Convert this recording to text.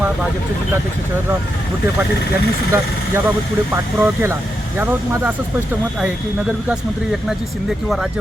भाजपचे जिल्हाध्यक्ष शरदराव बुटे पाटील यांनीसुद्धा याबाबत पुढे पाठपुरावा केला. याबाबत माझं असं स्पष्ट मत आहे की नगरविकास मंत्री एकनाथजी शिंदे किंवा राज्य